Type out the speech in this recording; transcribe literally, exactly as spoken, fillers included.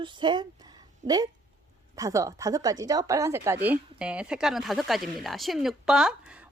셋, 넷, 다섯. 다섯 가지죠? 빨간색까지. 네, 색깔은 다섯 가지입니다. 십육 번.